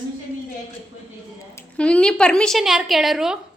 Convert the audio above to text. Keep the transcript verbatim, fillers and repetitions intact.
ನೀವು ಪರ್ಮಿಷನ್ ಯಾರು ಕೇಳೋರು?